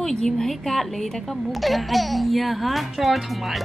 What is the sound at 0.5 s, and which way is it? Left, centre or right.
Speech, centre.